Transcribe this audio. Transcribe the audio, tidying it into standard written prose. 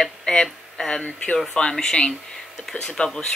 air purifier machine that puts the bubbles